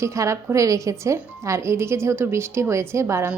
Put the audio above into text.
খারাপ করে রেখেছে। আর এদিকে যেহেতু বৃষ্টি হয়েছে, বারান্দা।